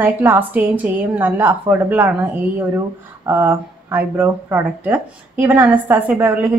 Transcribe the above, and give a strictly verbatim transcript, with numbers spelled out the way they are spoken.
നന്നായിട്ട് ലാസ്റ്റ് ചെയ്യുകയും ചെയ്യും. നല്ല അഫോർഡബിൾ ആണ് ഈ ഒരു eyebrow product. Even Anastasia Beverly.